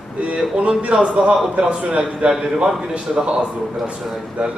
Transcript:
Onun biraz daha operasyonel giderleri var. Güneşte daha azdır operasyonel giderler.